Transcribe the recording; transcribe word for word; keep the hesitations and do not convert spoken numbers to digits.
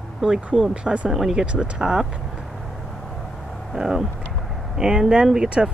Really cool and pleasant when you get to the top. So, and then we get to